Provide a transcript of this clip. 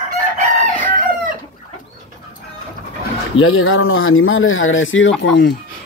Ya llegaron los animales, agradecido con